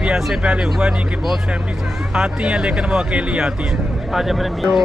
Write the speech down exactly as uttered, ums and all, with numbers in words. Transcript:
ऐसे पहले हुआ नहीं कि बहुत फैमिलीज आती हैं, लेकिन वो अकेली आती हैं। आज अपने।